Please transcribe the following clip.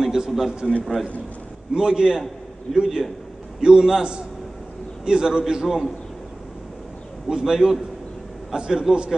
Государственный праздник. Многие люди и у нас, и за рубежом узнают о Свердловской.